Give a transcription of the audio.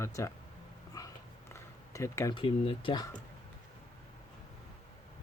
เราจะ test การพิมพ์นะจ๊ะ